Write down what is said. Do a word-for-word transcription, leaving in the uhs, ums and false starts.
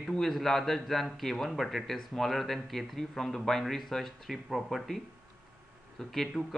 Two is larger than K one, but it is smaller than K three from the binary search tree property. So K two.